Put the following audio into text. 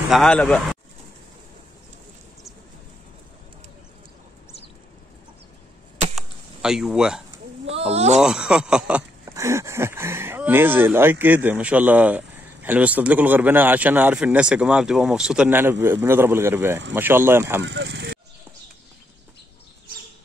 تعالى بقى. أيوه الله. نزل اي كده ما شاء الله. إحنا بنصطاد لكم الغربانه عشان اعرف الناس يا جماعة بتبقى مبسوطة ان إحنا بنضرب الغربان. ما شاء الله يا محمد.